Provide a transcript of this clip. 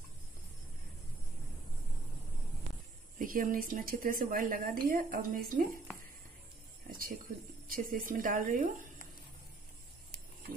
देखिए हमने इसमें अच्छी तरह से ऑयल लगा दी है। अब मैं इसमें अच्छे से इसमें डाल रही हूँ।